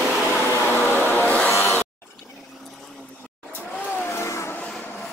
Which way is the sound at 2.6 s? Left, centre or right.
Centre.